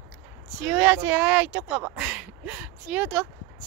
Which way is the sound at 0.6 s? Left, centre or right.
Centre.